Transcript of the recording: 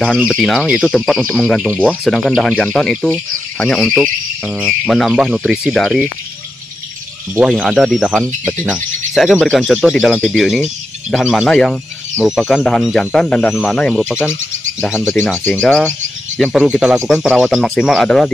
Dahan betina yaitu tempat untuk menggantung buah, sedangkan dahan jantan itu hanya untuk menambah nutrisi dari buah yang ada di dahan betina. Saya akan berikan contoh di dalam video ini, dahan mana yang merupakan dahan jantan dan dahan mana yang merupakan dahan betina. Sehingga yang perlu kita lakukan perawatan maksimal adalah di